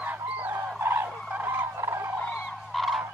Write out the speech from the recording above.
(no speech)